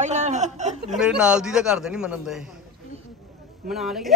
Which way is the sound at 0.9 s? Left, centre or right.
Centre.